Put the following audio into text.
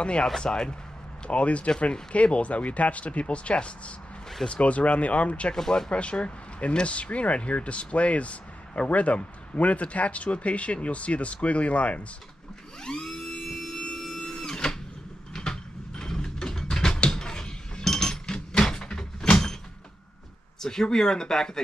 On the outside, all these different cables that we attach to people's chests. This goes around the arm to check a blood pressure, and this screen right here displays a rhythm. When it's attached to a patient, you'll see the squiggly lines. So here we are in the back of the